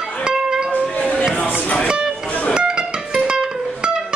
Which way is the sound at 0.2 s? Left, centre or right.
Right.